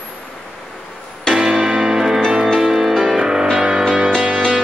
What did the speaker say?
(no speech)